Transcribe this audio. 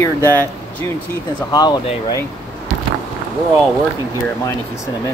That Juneteenth is a holiday, right? We're all working here at Meineke Cinnamon.